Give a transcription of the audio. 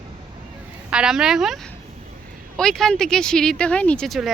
আর আমরা এখন ওইখান থেকে সিঁড়িতে হয়ে নিচে চলে।